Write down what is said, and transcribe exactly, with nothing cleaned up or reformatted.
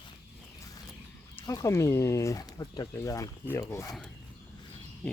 เขาก็มีรถจักรยานเที่ยว